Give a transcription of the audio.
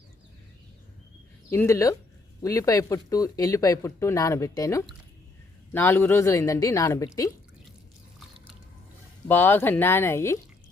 ఇందులో ఉల్లిపాయ పొట్టు, ఎల్లిపాయ పొట్టు నానబెట్టాను. 4 రోజులైందండి నానబెట్టి. బాగా నానాయి.